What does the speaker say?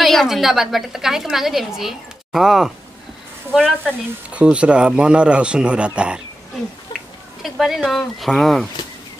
नैहर जिंदाबाद बाटे त काहे के मांगे देम जी? हाँ। बोला तनी। खुश रह, मन रह, सुनो रहता है। ठीक बानी न? हाँ।